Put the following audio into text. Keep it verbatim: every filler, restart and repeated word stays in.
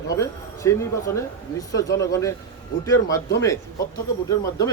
হবে, সেই নির্বাচনে নিশ্চয় জনগণের ভোটের মাধ্যমে, প্রত্যক্ষ ভোটের মাধ্যমে।